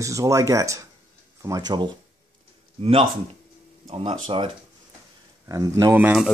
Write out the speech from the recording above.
This is all I get for my trouble. Nothing on that side. And no amount